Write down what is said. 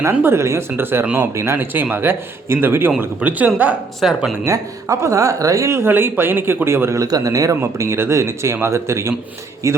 நண்பர்களையும் சென்று சேரணும் அப்படின்னா நிச்சயமாக இந்த வீடியோ உங்களுக்கு பிடிச்சிருந்தா ஷேர் பண்ணுங்கள். அப்போ தான் ரயில்களை பயணிக்கக்கூடியவர்களுக்கு அந்த நேரம் அப்படிங்கிறது நிச்சயமாக தெரியும். இது.